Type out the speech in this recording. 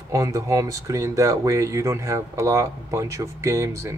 on the home screen. That way you don't have a lot bunch of games and